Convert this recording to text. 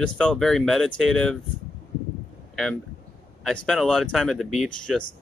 Just felt very meditative, and I spent a lot of time at the beach just